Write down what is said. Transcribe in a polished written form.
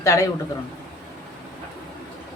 தடவி விட்டுக்கிறோம்.